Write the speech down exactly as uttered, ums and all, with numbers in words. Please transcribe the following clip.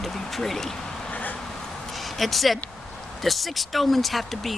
To be pretty. It said the six stamens have to be.